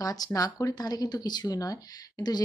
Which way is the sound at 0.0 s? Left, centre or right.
Left.